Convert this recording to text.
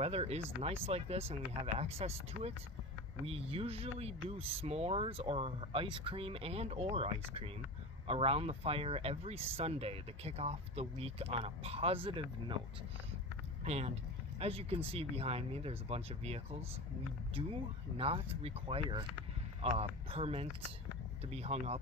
Weather is nice like this and we have access to it, we usually do s'mores or ice cream and or ice cream around the fire every Sunday to kick off the week on a positive note. And as you can see behind me, there's a bunch of vehicles. We do not require a permit to be hung up.